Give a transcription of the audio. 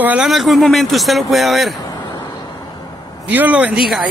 Ojalá en algún momento usted lo pueda ver. Dios lo bendiga.